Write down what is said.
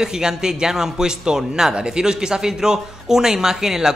Gigante ya no han puesto nada. Deciros que se filtró una imagen en la